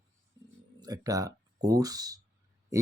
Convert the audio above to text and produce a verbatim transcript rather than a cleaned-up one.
একটা কোর্স।